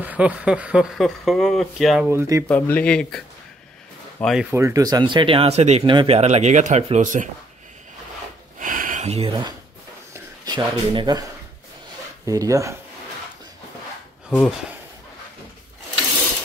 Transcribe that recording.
क्या बोलती पब्लिक भाई, full to sunset यहाँ से देखने में प्यारा लगेगा थर्ड फ्लोर से। ये रहा शावर लेने का एरिया। हो।